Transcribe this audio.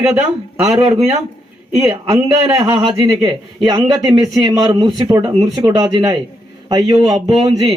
కదా ఆరు అడుగుయా ఈ అంగాన హాజీనకే ఈ అంగతి మెస్సి మారు ముర్సికొడాజినాయి అయ్యో అబ్బోంజి.